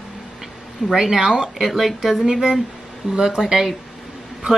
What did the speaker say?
Right now, it like doesn't even look like I put